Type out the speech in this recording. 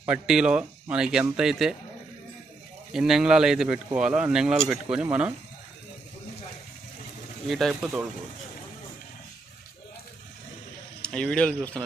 పట్టీలో మనకి ఎంత అయితే ఎన్ని అంగుళాలు అయితే పెట్టుకోవాలో అన్ని అంగుళాలు పెట్టుకొని మనం ఈ టైప్లో తోడుకోవచ్చు. ఈ వీడియోలు చూస్తున్నారు.